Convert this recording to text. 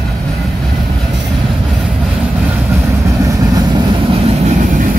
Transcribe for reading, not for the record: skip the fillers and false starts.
(no speech)